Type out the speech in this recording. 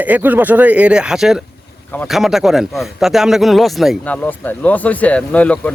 21 বছরে এর হাঁসের খামারটা করেন, তাতে আপনার কোনো লস নাই? না, লস নাই। লস হয়েছে 9 লক্ষ।